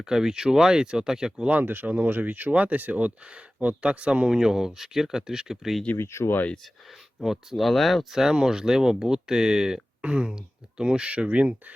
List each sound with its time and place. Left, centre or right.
0.0 s speech: centre
1.5 s speech: right
4.4 s speech: centre
6.0 s speech: left
7.3 s speech: centre
10.0 s speech: right